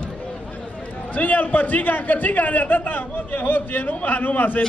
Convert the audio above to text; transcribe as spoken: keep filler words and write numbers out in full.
Ține-l pe țigan, că țigan e atâta hoție, hoție, numai, numai se.